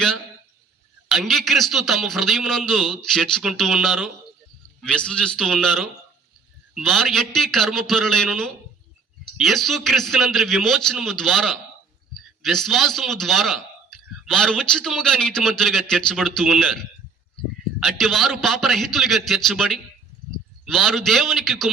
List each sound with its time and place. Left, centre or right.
1.0 s a man's voice: centre